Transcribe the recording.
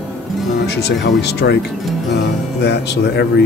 I should say how we strike that so that every